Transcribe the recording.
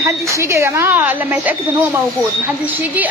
محدش يجي يا جماعة لما يتأكد ان هو موجود، محدش يجي.